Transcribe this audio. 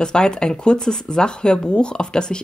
Das war jetzt ein kurzes Sachhörbuch, auf das ich